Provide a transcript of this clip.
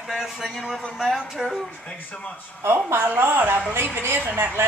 There singing with them now, too. Thank you so much. Oh, my Lord, I believe it is in that.